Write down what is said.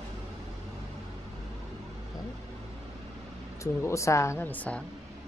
Đấy. Chun gỗ xa rất là sáng.